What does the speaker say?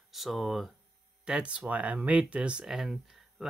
So that's why I made this. And